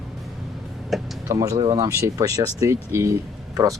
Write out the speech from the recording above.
То, можливо, нам ще й пощастить і проскочить.